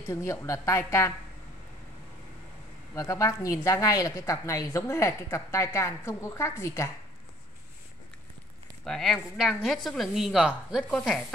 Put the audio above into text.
Thương hiệu là Taycan. Và các bác nhìn ra ngay là cái cặp này giống hệt cái cặp Taycan, không có khác gì cả. Và em cũng đang hết sức là nghi ngờ, rất có thể.